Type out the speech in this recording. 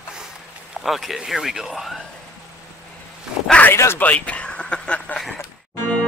Okay, here we go. Ah, he does bite.